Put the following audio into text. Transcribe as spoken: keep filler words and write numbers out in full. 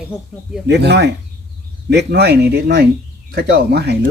ฮุบๆอยู่ เด็กน้อย เด็กน้อยนี่เด็กน้อย เขาเจ้าเอามาให้